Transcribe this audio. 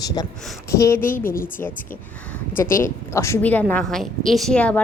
ছিলাম, খেয়ে দিয়েই বেরিয়েছি আজকে, যাতে অসুবিধা না হয়। এসে আবার।